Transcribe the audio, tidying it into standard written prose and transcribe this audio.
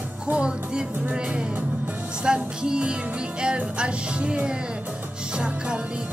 כל דברי סנכריב אשר שקלי.